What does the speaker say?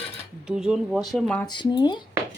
দুজন বসে মাছ নিয়ে।